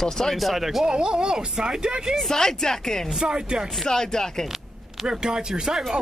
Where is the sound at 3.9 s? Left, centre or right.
Left.